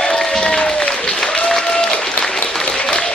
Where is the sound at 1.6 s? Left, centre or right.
Centre.